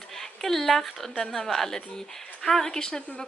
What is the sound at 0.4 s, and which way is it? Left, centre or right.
Speech, centre.